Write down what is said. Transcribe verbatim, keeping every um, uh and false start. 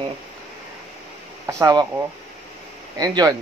Asawa ko. And yun.